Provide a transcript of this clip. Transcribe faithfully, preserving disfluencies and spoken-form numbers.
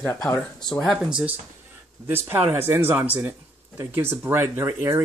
That powder. So what happens is this powder has enzymes in it that gives the bread very airy.